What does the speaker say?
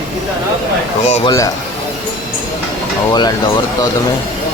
તો ભલે ઓલા તો વર્તો તમે.